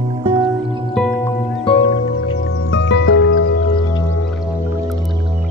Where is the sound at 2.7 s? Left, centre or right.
Left.